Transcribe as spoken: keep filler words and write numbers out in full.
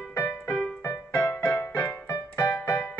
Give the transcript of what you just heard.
(no speech)